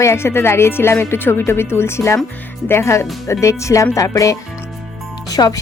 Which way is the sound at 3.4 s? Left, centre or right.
Left.